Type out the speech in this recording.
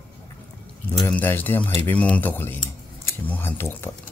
ꯂꯣꯏꯔꯝꯗꯥꯏꯁꯤꯗ ꯌꯥꯝ ꯍꯩꯕꯩ ꯃꯑꯣꯡ ꯇꯧꯈꯠꯂꯛꯏꯅꯦ꯫ ꯁꯤ ꯑꯃꯨꯛ ꯍꯟꯇꯣꯛꯄ꯫